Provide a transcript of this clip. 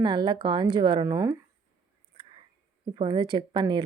நல்லா காஞ்சி வரணும். இப்போ வந்து செக் பண்ணிடலாம்.